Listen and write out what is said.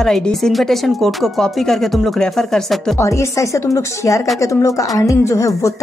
ID, इस invitation code को copy करके तुम लोग रेफर कर सकते हो और इस साइट से तुम लोग शेयर करके तुम लोग का अर्निंग जो है वो।